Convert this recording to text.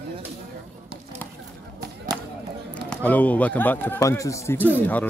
Hello, welcome back to Punches TV. Had